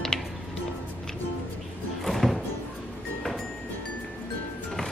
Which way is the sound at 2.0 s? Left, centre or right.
Centre.